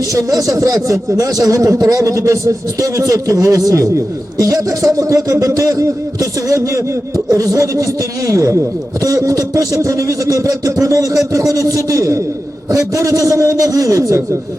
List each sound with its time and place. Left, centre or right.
0.1 s speech: right
7.3 s speech: right